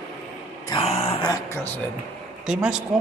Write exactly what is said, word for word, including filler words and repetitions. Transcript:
Caracas, velho. Tem mais como.